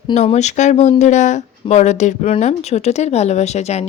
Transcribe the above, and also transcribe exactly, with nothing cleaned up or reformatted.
নমস্কার বন্ধুরা, বড়দের প্রণাম, ছোটদের ভালোবাসা জানিয়ে।